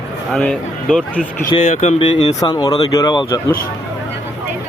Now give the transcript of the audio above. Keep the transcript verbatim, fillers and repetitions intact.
Hani dört yüz kişiye yakın bir insan orada görev alacakmış.